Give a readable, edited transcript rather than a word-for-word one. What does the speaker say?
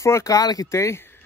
Flor cara que tem.